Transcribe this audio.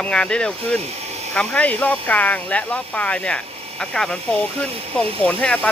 ำงานได้เร็วขึ้นทำให้รอบกลางและรอบปลายเนี่ยอากาศมัน flow ขึ้นส่งผลให้อัตรา